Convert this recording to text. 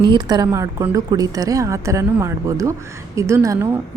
ನೀರು ಥರ ಮಾಡಿಕೊಂಡು ಕುಡಿತಾರೆ, ಆ ಥರನೂ ಮಾಡ್ಬೋದು. ಇದು ನಾನು.